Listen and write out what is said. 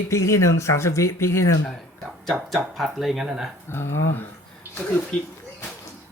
พลิกที่หนึ่ง30 วิพลิกที่หนึ่ง ใช่จับจับจับผัดอะไรอย่างนั้นนะ อ๋อ ก็คือพลิก